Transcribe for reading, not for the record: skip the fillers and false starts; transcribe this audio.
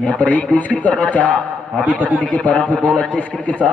यहाँ पर एक स्किप करना चाहा, अभी तक उन्हीं के पैरों पे बॉल अच्छे स्किप के साथ।